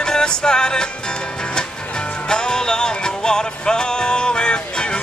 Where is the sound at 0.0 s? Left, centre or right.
Centre.